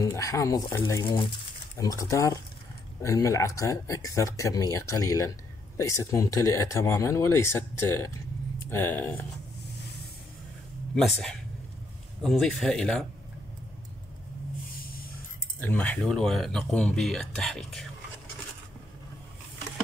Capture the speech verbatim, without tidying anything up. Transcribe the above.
حامض الليمون مقدار الملعقة أكثر كمية قليلا، ليست ممتلئة تماما وليست مسح. نضيفها إلى المحلول ونقوم بالتحريك.